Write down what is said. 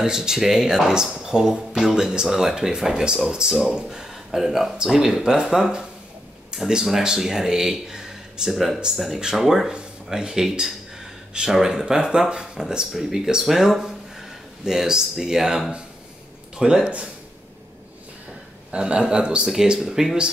It's Chirey, and this whole building is only like 25 years old, so I don't know. So here we have a bathtub, and this one actually had a separate standing shower. I hate showering in the bathtub, and that's pretty big as well. There's the toilet, and that was the case with the previous